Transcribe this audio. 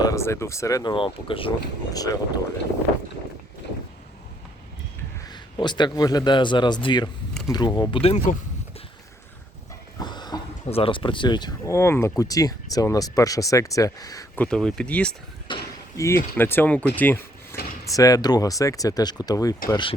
Зараз зайду всередину, вам покажу вже готові. Ось так виглядає зараз двір другого будинку. Зараз працюють он на куті. Це у нас перша секція, кутовий під'їзд. І на цьому куті це друга секція, теж кутовий перший.